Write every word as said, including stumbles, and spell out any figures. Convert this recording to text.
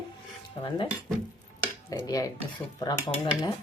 இப்போ வந்து ரெடி ஆகிடுது சூப்பராக பொங்கல்.